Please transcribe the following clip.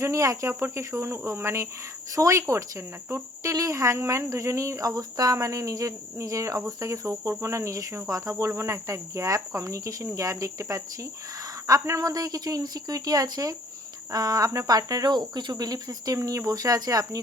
দুজনই একে অপরকে মানে শোই করছেন না, টোটালি হ্যাংম্যান। দুজনই অবস্থা মানে নিজের নিজের অবস্থাকে শো করবো না, নিজের সঙ্গে কথা বলবো না, একটা gap, communication gap দেখতে পাচ্ছি। আপনার মধ্যে কিছু ইনসিকিউরিটি আছে, আপনার পার্টনারও কিছু বিলিফ সিস্টেম নিয়ে বসে আছে, আপনি।